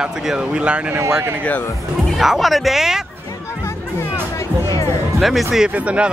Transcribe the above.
Together, we learning and working together. I want to dance. Let me see if it's another.